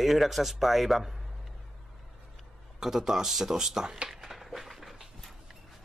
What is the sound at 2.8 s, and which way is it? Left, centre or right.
Speech, centre.